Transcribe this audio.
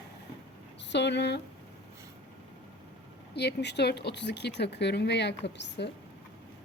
Sonra 74-32'yi takıyorum veya kapısı.